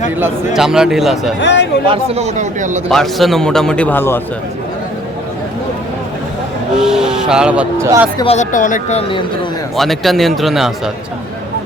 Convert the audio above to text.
ঢিল আছে। চামড়া ঢিল আছে। পার্সেলও মোটামুটি আল্লাহ দিলে। পার্সেন্টও মোটামুটি ভালো আছে। ষাঁড় বাচ্চা। আজকে বাজারটা অনেকটা নিয়ন্ত্রণে আছে। অনেকটা নিয়ন্ত্রণে আছে। আচ্ছা।